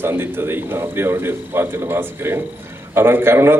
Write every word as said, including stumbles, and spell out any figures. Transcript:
சந்தித்ததை நான் அப்படியே அவருடைய வார்த்தையில் வாசிக்கிறேன். ஆனால் கருணா.